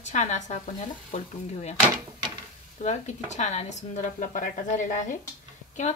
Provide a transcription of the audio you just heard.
छान असा आपण ह्याला पलटून घेऊया. तर बघा किती छान आणि सुंदर आपला पराठा झालेला आहे. किंवा